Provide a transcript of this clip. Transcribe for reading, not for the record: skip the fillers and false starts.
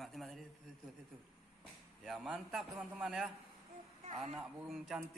Tengok tadi itu. Ya, mantap teman-teman ya. Anak burung cantik.